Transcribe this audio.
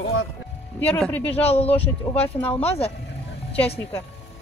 Первая прибежала лошадь у Вафина Алмаза, частника.